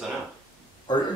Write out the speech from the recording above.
I know. Are